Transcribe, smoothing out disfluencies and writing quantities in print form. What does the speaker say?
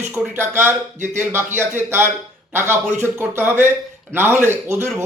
কোটি টাকার যে তেল বাকি আছে তার টাকা পরিশোধ করতে হবে, না হলে অদূর।